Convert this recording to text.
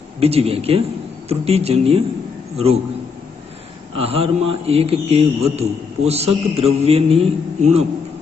બીજી વ્યાખ્યા, ત્રુટિજન્ય રોગ. આહારમાં એક કે વધુ પોષક દ્રવ્યની ઉણપ.